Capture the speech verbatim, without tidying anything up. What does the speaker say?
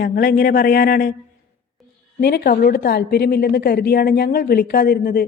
ഞങ്ങളെങ്ങനെ പറയാനാണ്? നിനക്ക് അവളോട് താല്പര്യമില്ലെന്ന് കരുതിയാണ് ഞങ്ങൾ വിളിക്കാതിരുന്നത്.